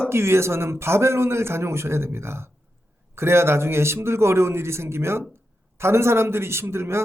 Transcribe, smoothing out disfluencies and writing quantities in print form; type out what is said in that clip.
위해서는 바벨론을 다녀오셔야 됩니다. 그래야 나중에 힘들고 어려운 일이 생기면, 다른 사람들이 힘들면